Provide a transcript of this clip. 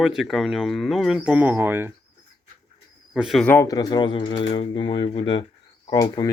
Антибіотика в ньому, ну, він допомагає. Ось завтра зразу вже, я думаю, буде кал поміняти.